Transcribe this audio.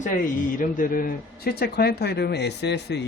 이 이름들은 실제 커넥터 이름은 SS.